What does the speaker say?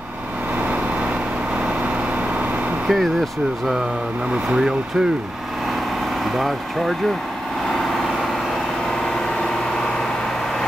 Okay, this is number 302, Dodge Charger.